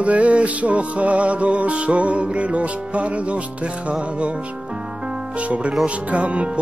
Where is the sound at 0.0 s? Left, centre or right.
Right.